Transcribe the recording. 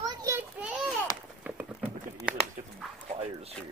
Look at this. We could easily just get some pliers here.